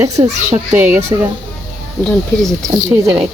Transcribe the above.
দেখছো শক্ত হয়ে গেছে গা। ফ্রিজে ফ্রিজে রাখ।